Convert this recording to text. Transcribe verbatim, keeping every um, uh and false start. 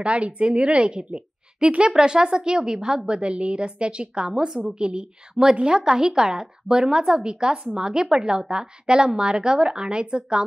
धडाडीचे निर्णय घेतले. तिथले प्रशासकीय विभाग बदलले, रस्त्याची कामं सुरू केली. मधल्या काही काळात बर्माचा विकास मागे पडला होता, त्याला मार्गावर आणायचं काम.